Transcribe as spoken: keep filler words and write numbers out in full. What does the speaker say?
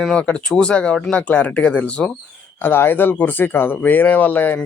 నేను అక్కడ చూసా కాబట్టి నాకు క్లారిటీగా తెలుసు, అది ఆయుధాల కుర్సీ కాదు, వేరే వాళ్ళ.